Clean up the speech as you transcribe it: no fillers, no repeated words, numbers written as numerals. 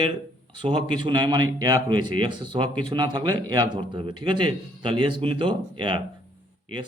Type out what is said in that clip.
সহগ কিছু নাই মানে এক রয়েছে, এক্সের সহগ কিছু না থাকলে এক ধরতে হবে, ঠিক আছে? তাহলে এক্স গুণিত এক, এক্স।